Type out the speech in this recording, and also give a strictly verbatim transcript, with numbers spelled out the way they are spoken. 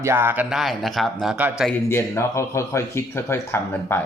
ยากันได้นะครับนะก็ใจเย็นๆเนาะค่อยๆคิดค่อย ๆทำกันไป